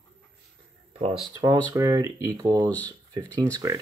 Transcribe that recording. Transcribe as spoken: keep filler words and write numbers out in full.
plus twelve squared equals fifteen squared.